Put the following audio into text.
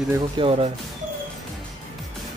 ये देखो क्या हो रहा है।